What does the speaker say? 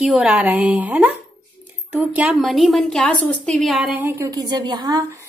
की ओर आ रहे हैं, है ना। तो क्या मन ही मन क्या सोचते हुए आ रहे हैं, क्योंकि जब यहाँ